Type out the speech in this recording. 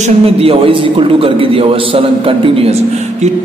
में दिया हुआ is equal to करके दिया हुआ सलंग कंटिन्यूअस कि।